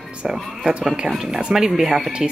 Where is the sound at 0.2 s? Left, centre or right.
Centre.